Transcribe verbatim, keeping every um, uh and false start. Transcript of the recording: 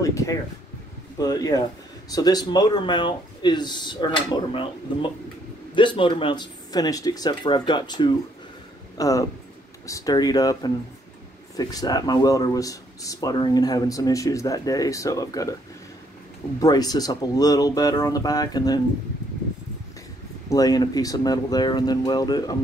Really care. But yeah, so this motor mount is, or not motor mount, the mo this motor mount's finished except for I've got to uh, sturdy it up and fix that. My welder was sputtering and having some issues that day, so I've got to brace this up a little better on the back and then lay in a piece of metal there and then weld it. I'm